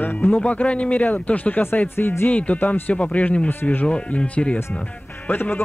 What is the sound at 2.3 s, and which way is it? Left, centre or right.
Speech, left.